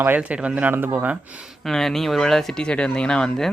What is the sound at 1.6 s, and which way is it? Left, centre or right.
Speech, centre.